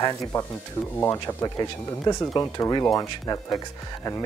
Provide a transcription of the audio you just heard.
Handy button to launch applications, and this is going to relaunch Netflix and